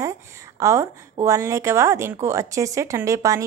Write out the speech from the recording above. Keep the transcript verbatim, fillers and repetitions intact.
है। और उबालने के बाद इनको अच्छे से ठंडे पानी।